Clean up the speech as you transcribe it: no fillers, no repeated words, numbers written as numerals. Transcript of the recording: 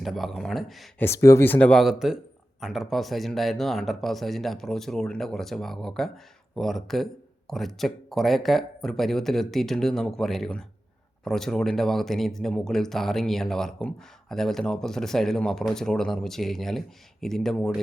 ഭാഗമാണ്. SP ഓഫീസിന്റെ ഭാഗത്ത് അണ്ടർ പാസേജ് ഉണ്ടായിരുന്നു. അണ്ടർ പാസേജിന്റെ അപ്രോച്ച് റോഡിന്റെ കുറച്ച് ഭാഗമൊക്കെ വർക്ക് കുറേയൊക്കെ ഒരു പരുവത്തിലെത്തിയിട്ടുണ്ട് എന്ന് നമുക്ക് പറയാനിരിക്കുന്നു. അപ്രോച്ച് റോഡിന്റെ ഭാഗത്ത് ഇനി ഇതിന്റെ മുകളിൽ ടാറിങ് ചെയ്യാനുള്ള വർക്കും അതേപോലെ തന്നെ ഓപ്പോസിറ്റ് സൈഡിലും അപ്രോച്ച് റോഡ് നിർമ്മിച്ച് കഴിഞ്ഞാൽ ഇതിന്റെ മുകളിൽ.